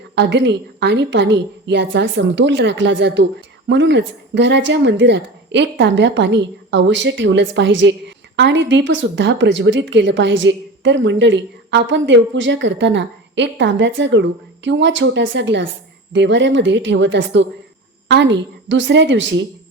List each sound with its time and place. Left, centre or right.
0.2 s a woman's voice: right